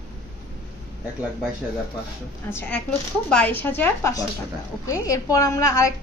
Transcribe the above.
1,22,500। আচ্ছা, 1,22,500 টাকা। ওকে, এরপর আমরা আরেকটা।